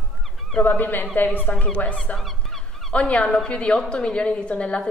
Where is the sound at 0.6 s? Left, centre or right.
Left.